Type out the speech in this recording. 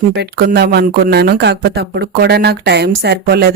పెట్టుకుందాం అనుకున్నాను. కాకపోతే అప్పుడు కూడా నాకు టైం సరిపోలేదు.